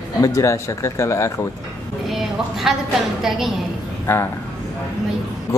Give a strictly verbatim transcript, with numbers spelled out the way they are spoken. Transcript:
Ma jiraa shaqo kale aa qabatid? Ee, waqti xaadirkan uu taagan yahay? Ah. May.